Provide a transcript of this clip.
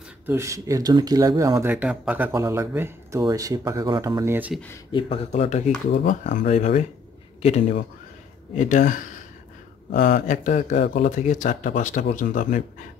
তো এর জন্য কি লাগবে, আমাদের একটা পাকা কলা লাগবে। তো সেই পাকা কলাটা আমরা নিয়েছি। এই পাকা কলাটা কী করবো, আমরা এইভাবে কেটে নেব। এটা একটা কলা থেকে 4টা 5টা পর্যন্ত আপনি